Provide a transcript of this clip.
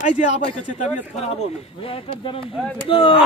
आइ जे आबै के छै तबियत खराबो में। एकर जन्मदिन।